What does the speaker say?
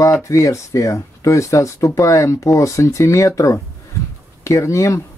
Отверстия. То есть отступаем по сантиметру, керним.